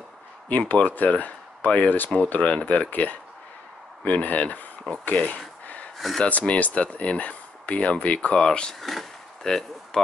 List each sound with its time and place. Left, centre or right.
0.5 s speech: left
8.4 s speech: centre